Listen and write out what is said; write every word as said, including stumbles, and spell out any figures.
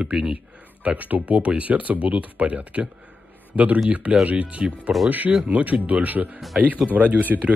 Ступеней. Так что попа и сердце будут в порядке. До других пляжей идти проще, но чуть дольше, а их тут в радиусе трех.